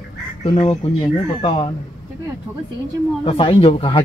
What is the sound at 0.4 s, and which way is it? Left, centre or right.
Speech, left.